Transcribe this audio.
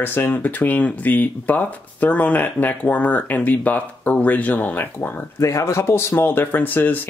Between the Buff Thermonet neck warmer and the Buff Original neck warmer. They have a couple small differences,